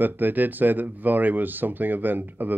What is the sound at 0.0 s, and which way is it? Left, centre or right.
Speech, right.